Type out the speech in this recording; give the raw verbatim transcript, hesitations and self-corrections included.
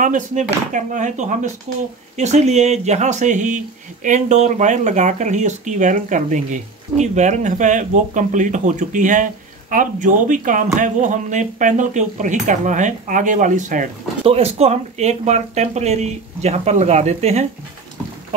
काम इसने वही करना है, तो हम इसको इसीलिए यहाँ से ही इंडोर वायर लगाकर ही इसकी वायरिंग कर देंगे। इसकी वायरिंग है वो कंप्लीट हो चुकी है। अब जो भी काम है वो हमने पैनल के ऊपर ही करना है आगे वाली साइड। तो इसको हम एक बार टेम्परेरी यहाँ पर लगा देते हैं।